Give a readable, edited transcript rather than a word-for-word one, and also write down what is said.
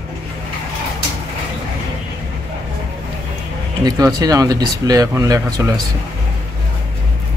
দেখতে পাচ্ছি যে আমাদের ডিসপ্লে এখন লেখা চলে আসছে।